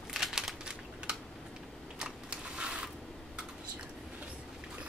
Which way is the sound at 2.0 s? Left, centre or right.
Centre.